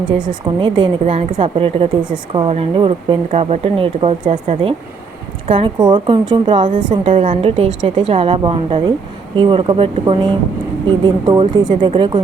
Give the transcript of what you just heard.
చేసేసుకుని దేనికి దానికి సపరేట్గా తీసేసుకోవాలండి. ఉడికిపోయింది కాబట్టి నీట్గా వచ్చేస్తుంది. కానీ కూర కొంచెం ప్రాసెస్ ఉంటుంది కానీ టేస్ట్ అయితే చాలా బాగుంటుంది. ఈ ఉడకబెట్టుకొని దీని తోలు తీసే దగ్గరే.